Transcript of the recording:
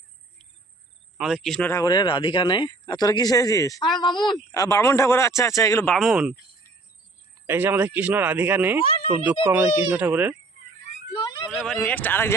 আমাদের কৃষ্ণ ঠাকুরের রাধিকা নেই। আর তোরা কি সেজেছিস? আর বামুন। আর বামুন ঠাকুর, আচ্ছা আচ্ছা, এগুলো বামুন। এই যে আমাদের কৃষ্ণ রাধিকা নেই, খুব দুঃখ আমাদের কৃষ্ণ ঠাকুরের। চলো এবার নেক্সট আরেক।